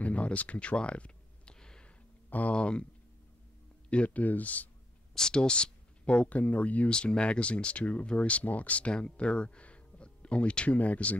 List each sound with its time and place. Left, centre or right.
0.0 s a sound: left
2.2 s a sound: left
2.5 s speech: left
3.9 s speech: left
5.1 s speech: centre; by 6.9 s left
6.9 s speech: centre